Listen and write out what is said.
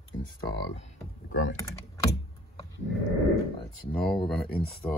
Install the grommet. Alright, so now we're going to install.